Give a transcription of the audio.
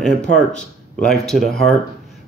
Imparts life to the heart.